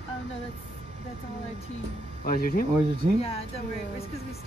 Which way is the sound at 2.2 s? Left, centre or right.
Left.